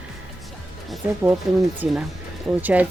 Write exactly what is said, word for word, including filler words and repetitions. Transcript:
А це по оптовим цінам. Получається,